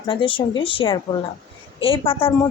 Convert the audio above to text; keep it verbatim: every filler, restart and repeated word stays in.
আপনাদের সঙ্গে শেয়ার করলাম। এই পাতার মধ্যে।